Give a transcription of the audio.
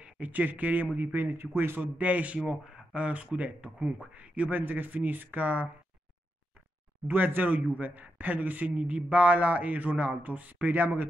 e cercheremo di prenderci questo decimo scudetto. Comunque, io penso che finisca 2-0 Juve, penso che segni Dybala e Ronaldo. Speriamo che